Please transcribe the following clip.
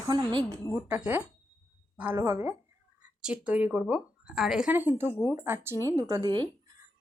এখন আমি গুড়টাকে ভালোভাবে চিট তৈরি করব। আর এখানে কিন্তু গুড় আর চিনি দুটো দিয়েই।